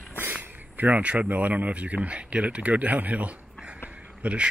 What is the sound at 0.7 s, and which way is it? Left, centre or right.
Speech, right.